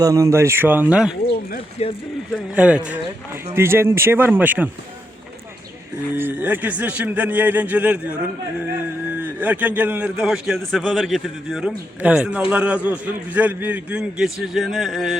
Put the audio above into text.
Alanındayız şu anda. Oo Mert, geldin mi sen ya? Evet. Diyeceğin bir şey var mı başkan? Herkese şimdiden iyi eğlenceler diyorum. Erken gelenleri de hoş geldi, sefalar getirdi diyorum. Hepsinden Allah razı olsun. Güzel bir gün geçeceğine.